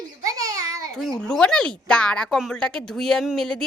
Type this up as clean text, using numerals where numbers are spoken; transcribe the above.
তুই উল্লু বানালি? দাঁড়া, কম্বলটাকে ধুয়ে আমি মেলে দিয়ে।